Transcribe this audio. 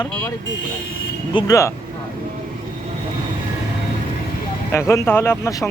আমার বাড়ি গুবরা। এখন তাহলে আপনার।